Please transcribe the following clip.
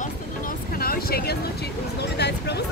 Gosta do nosso canal e cheguem as novidades pra vocês.